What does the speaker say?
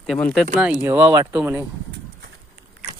ते म्हणतात ना, हेवा वाटतो म्हणे.